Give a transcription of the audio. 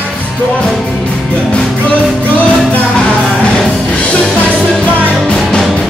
Gonna be a good, good night. Tonight's the night.